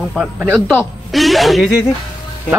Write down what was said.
Paniud to. Sige, sige, sige.